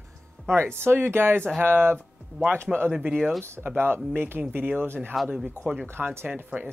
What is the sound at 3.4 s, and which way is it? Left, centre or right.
Speech, right.